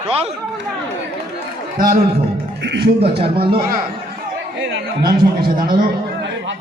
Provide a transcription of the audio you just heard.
দারুণ ফোর, সুন্দর চার মারলো, রান সঙ্গে এসে দাঁড়ালো।